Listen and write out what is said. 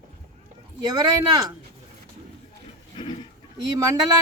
ఎవరైనా ఈ మండలాన్ని.